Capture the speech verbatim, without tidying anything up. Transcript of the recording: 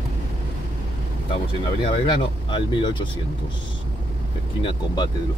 Estamos en la avenida Belgrano al mil ochocientos, esquina Combate de los